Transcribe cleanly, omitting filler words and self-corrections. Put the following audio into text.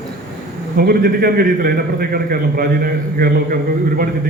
നമുക്കൊന്നും ചിന്തിക്കാൻ കഴിയത്തില്ല. അതിനപ്പുറത്തേക്കാണ് കേരളം. പ്രാചീന കേരളമൊക്കെ നമുക്ക് ഒരുപാട് ചിന്തിക്കാൻ.